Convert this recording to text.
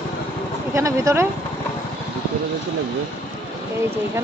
এখানে ভিতরে ভিতরে যেতে লাগবে। এই যে এখানে।